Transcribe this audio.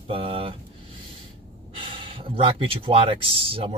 Rock Beach Aquatics.